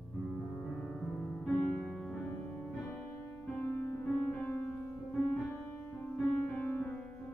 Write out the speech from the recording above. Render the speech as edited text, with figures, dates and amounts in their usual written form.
(no speech)